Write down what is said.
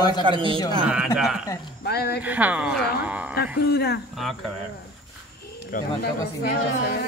Carnita. Nada. Vaya, ve que está cruda. Está cruda. Ah, qué ver. Te faltó cocinito.